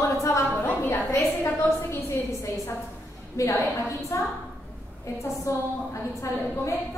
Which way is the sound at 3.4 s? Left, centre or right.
Left.